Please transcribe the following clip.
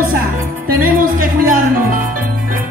Tenemos que cuidarnos.